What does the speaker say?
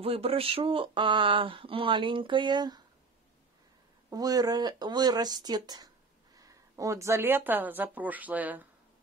Выброшу, а маленькое вырастет. Вот за лето, за прошлое.